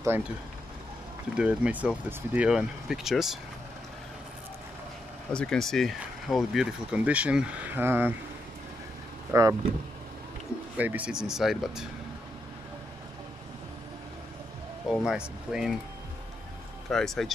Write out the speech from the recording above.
Time to do it myself, this video and pictures. As you can see, all the beautiful condition. Baby seats inside, but all nice and clean. Car is